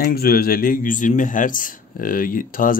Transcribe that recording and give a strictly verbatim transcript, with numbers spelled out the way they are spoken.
En güzel özelliği yüz yirmi hertz e, taze.